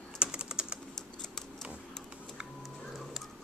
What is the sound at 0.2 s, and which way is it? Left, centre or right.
Typing, centre.